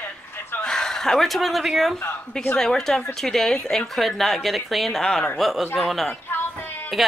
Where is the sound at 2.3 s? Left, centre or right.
Centre.